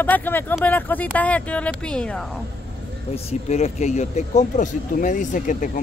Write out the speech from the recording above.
Para que me compre las cositas que yo le pido. Pues sí, pero es que yo te compro si tú me dices que te compro.